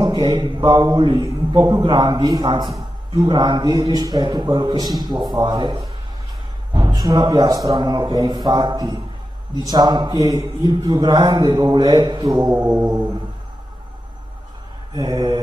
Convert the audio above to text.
Ok, bauli un po' più grandi, anzi più grandi rispetto a quello che si può fare su una piastra monokei. Infatti diciamo che il più grande bauletto